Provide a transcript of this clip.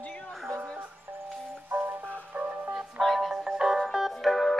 Did you get all the business, Jamie? It's my business, not yours.